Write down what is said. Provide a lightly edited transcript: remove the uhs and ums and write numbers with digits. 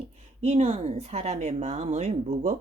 이는 사람의 마음을 무겁게.